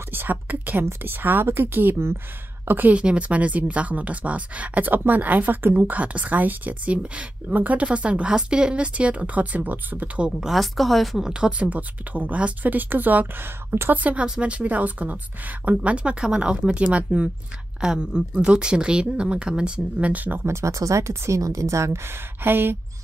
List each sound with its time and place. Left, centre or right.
0.1 s a woman's voice: right
10.5 s speech: centre
11.6 s a woman's voice: right
20.4 s a woman's voice: right